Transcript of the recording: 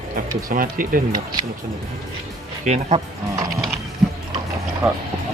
ครับฝึกสมาธิเล่นแบบสนุกๆนะครับโอเคนะครับ ก็